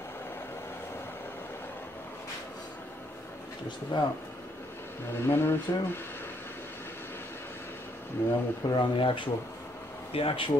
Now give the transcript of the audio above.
Just about another minute or two. And then we'll put it on the actual